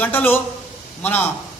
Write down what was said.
గంటలు మన.